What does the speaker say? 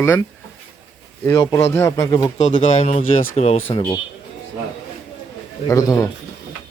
করলেন, এই অপরাধে আপনাকে ভোক্তা অধিকার আইন অনুযায়ী আজকে ব্যবস্থা নেব। এটা ধরো।